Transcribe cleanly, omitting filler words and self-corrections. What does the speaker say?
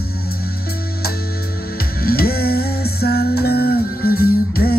Yes, I love you, baby.